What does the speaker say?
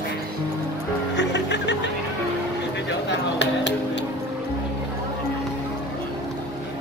Cái chỗ tao.